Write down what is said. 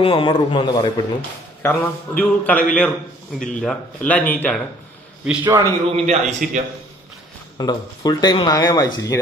Room നമ്മുടെ റൂമാണെന്ന് പറയപ്പെടുന്നു. കാരണം ഒരു കലവിലെ ഇതില്ല, എല്ലാം നീറ്റാണ്. വിഷ്ണുവാണ് ഈ റൂമിന്റെ ഐശ്വര്യം. കണ്ടോ, ഫുൾ ടൈം മാങ്ങ വായിച്ചിരിക്കും.